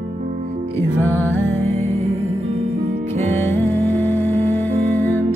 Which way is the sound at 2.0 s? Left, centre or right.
Right.